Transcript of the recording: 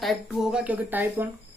Type 2 होगा, क्योंकि type 1।